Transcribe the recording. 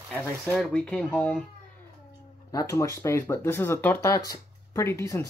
As I said, we came home. Not too much space, but this is a torta. It's pretty decent